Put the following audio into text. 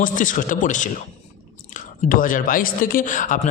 মস্তিষ্কতে পড়েছিল। 2022 থেকে আপনার।